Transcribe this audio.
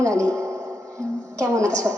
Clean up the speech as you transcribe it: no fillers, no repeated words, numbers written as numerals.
আলী, কেমন আছো?